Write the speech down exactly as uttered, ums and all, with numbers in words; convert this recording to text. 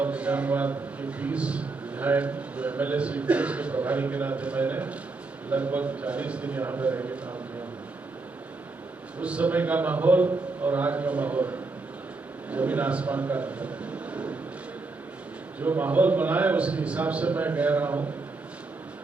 निजामाबाद के बीस विधायक जो M L A seat थी, उसके प्रभारी के नाते मैंने लगभग चालीस दिन यहाँ पर रह के काम किया हूँ। उस समय का माहौल और आज का माहौल जमीन आसमान का अंतर है। जो माहौल बना है, उसके हिसाब से मैं कह रहा हूँ।